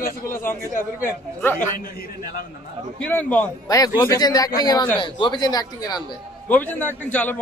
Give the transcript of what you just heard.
Rasgulla song అయితే అదిరిపోయింది. Heroine బాగుంది. భయ్యా, గోపిచంద్ యాక్టింగ్ ఎలా ఉంది? గోపిచంద్ యాక్టింగ్ ఎలా ఉంది? గోపిచంద్ యాక్టింగ్ చాలా.